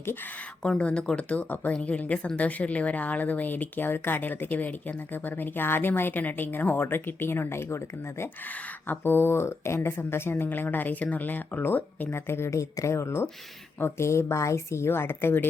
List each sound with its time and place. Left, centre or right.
0.8 s speech: centre; by 8.3 s left
8.4 s speech: left
12.5 s a woman's voice: left